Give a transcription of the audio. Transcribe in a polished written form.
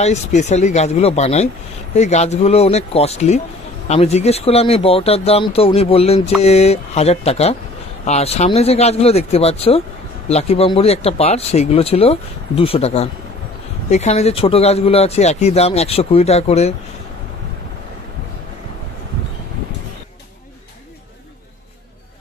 Specially গাছগুলো বানাই। এই গাছগুলো অনেক কস্টলি। আমি জিজ্ঞেস করলাম এই বড়টার দাম, তো উনি বললেন যে 1000 টাকা। আর সামনে যে গাছগুলো দেখতে পাচ্ছ লাকি বাম্বুরি একটা পার, সেইগুলো ছিল 200 টাকা। এখানে যে ছোট গাছগুলো আছে একই দাম 120 টাকা করে।